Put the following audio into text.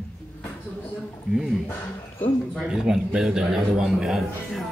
This one's better than the other one we had.